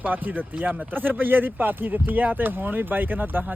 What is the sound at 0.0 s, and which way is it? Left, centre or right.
Speech, right.